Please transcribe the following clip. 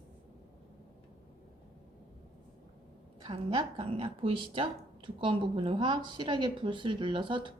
강약 강약 보이시죠? 두꺼운 부분은 확실하게 붓을 눌러서.